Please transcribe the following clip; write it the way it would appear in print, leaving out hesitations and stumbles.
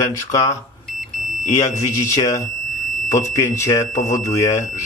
Ręczka i jak widzicie, podpięcie powoduje,